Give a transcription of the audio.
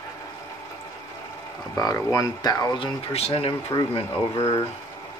About a 1,000% improvement over